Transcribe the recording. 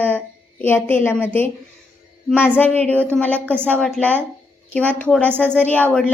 या तेलामध्ये. माझा व्हिडिओ तुम्हाला कसा वाटला किंवा थोडासा जरी आवडला.